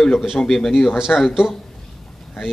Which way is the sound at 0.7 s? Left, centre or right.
Centre.